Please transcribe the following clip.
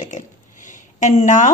And now